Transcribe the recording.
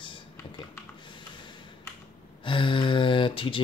Okay. TJ.